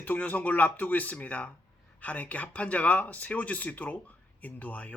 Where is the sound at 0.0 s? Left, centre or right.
Left.